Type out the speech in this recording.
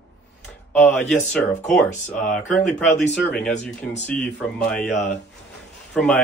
Yes, sir, of course. Currently proudly serving, as you can see from my